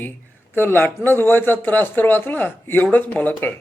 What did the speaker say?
तर लाटणं धुवायचा त्रास तर वाचला, एवढंच मला कळलं.